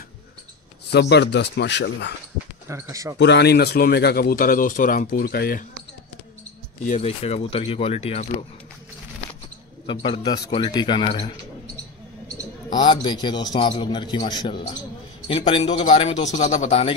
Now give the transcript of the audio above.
ज़बरदस्त माशाल्लाह। पुरानी नस्लों में का कबूतर है दोस्तों रामपुर का ये। ये देखिए कबूतर की क्वालिटी आप लोग, ज़बरदस्त क्वालिटी का नर है। आप देखिए दोस्तों आप लोग नर की माशाल्लाह। इन परिंदों के बारे में दोस्तों ज़्यादा बताने।